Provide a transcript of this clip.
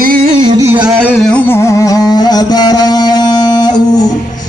الأمور براء.